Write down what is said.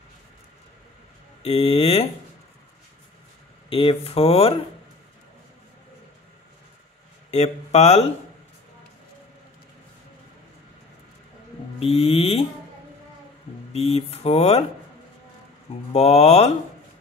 A, A for apple, B, B for ball.